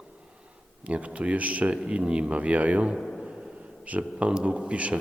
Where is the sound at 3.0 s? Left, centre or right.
Centre.